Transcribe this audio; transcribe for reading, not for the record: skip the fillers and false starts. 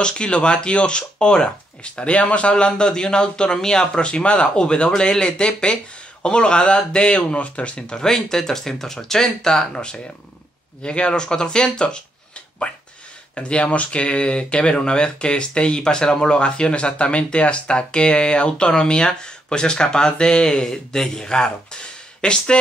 Kilovatios hora. Estaríamos hablando de una autonomía aproximada WLTP homologada de unos 320, 380, no sé, llegué a los 400. Bueno, tendríamos que ver una vez que esté y pase la homologación exactamente hasta qué autonomía pues es capaz de llegar. Este